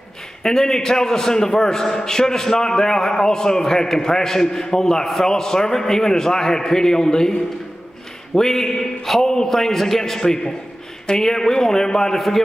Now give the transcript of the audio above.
And then he tells us in the verse, shouldest not thou also have had compassion on thy fellow servant, even as I had pity on thee? We hold things against people, and yet we want everybody to forgive.